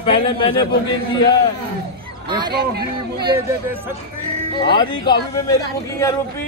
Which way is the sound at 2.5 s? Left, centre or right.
Right.